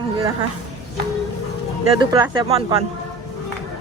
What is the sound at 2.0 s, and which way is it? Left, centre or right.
Speech, centre.